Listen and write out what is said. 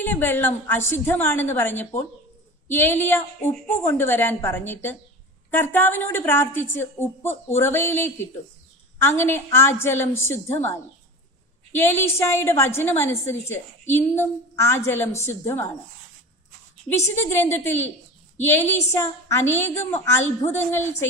വെള്ളം അശുദ്ധമാണെന്ന് പറഞ്ഞപ്പോൾ ഏലിയ ഉപ്പ് കൊണ്ടുവരാൻ പറഞ്ഞിട്ട് കർത്താവിനോട് പ്രാർത്ഥിച്ച് ഉപ്പ് ഉറവയിലേക്കിട്ടു. അങ്ങനെ ആ ജലം ശുദ്ധമായി. ഏലീശായുടെ വചനമനുസരിച്ച് ഇന്നും ആ ജലം ശുദ്ധമാണ്. വിശുദ്ധ ഗ്രന്ഥത്തിൽ ഏലീശ അനേകം അത്ഭുതങ്ങൾ.